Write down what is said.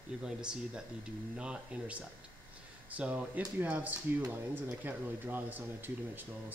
You're going to see that they do not intersect. So if you have skew lines, and I can't really draw this on a two-dimensional